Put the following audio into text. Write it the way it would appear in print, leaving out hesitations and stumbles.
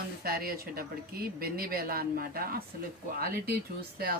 శారీ వచ్చేటప్పటికి బెన్నీ బేలా అనమాట. అసలు క్వాలిటీ చూస్తే.